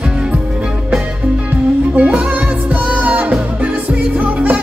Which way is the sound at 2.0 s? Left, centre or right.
Right.